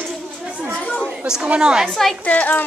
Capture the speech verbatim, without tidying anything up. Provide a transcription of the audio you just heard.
What's going on? That's like the um.